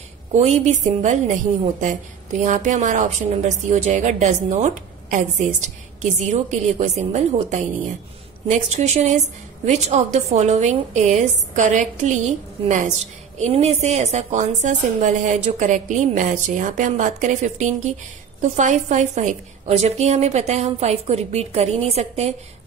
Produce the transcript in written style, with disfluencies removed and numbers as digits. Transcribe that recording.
कोई भी सिंबल नहीं होता है। तो यहाँ पे हमारा option number C हो जाएगा does not exist, कि जीरो के लिए कोई सिंबल होता ही नहीं है। Next question is which of the following is correctly matched. इनमें से ऐसा कौन सा सिंबल है जो करेक्टली मैच है। यहाँ पे हम बात करें 15 की तो 5 5 5, और जबकि हमें पता है हम 5 को रिपीट कर ही नहीं सकते।